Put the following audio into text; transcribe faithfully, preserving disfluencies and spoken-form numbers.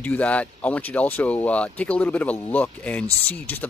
Do that, I want you to also uh, take a little bit of a look and see just the